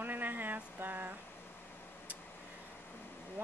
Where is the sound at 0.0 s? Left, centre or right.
Right.